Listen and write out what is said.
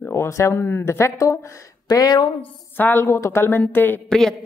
o sea, un defecto, pero salgo totalmente prieto.